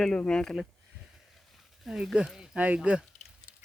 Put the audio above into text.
మేకలు. అయిగో అయిగో.